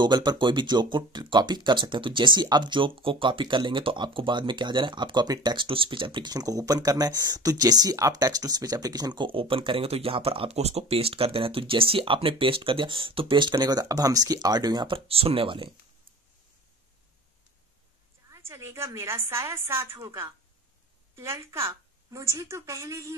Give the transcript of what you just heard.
Google पर कोई भी जोक को कॉपी कर सकते हैं। तो जैसे ही आप जोक को कॉपी कर लेंगे तो आपको बाद में क्या जाना है, आपको अपनी text to speech application को ओपन करना है। तो जैसे ही आप text to speech application को ओपन करेंगे तो यहाँ पर आपको उसको पेस्ट कर देना है। तो जैसे ही आपने पेस्ट कर दिया तो पेस्ट करने के बाद अब हम इसकी ऑडियो यहाँ पर सुनने वाले हैं। जहाँ चलेगा मेरा साया साथ होगा। लड़का, मुझे तो पहले ही।